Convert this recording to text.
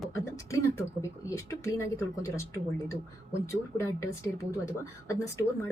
ಅದನ್ನ ಕ್ಲೀನಾಗಿ ತೊಳ್ಕೊಬೇಕು. ಎಷ್ಟು ಕ್ಲೀನಾಗಿ ತೊಳ್ಕೊತೀರೋ ಅಷ್ಟು ಒಳ್ಳೆಯದು. ಒಂಚೂರು ಕೂಡ ಡಸ್ಟ್ ಇರ್ಬೋದು ಅಥವಾ ಅದನ್ನ ಸ್ಟೋರ್.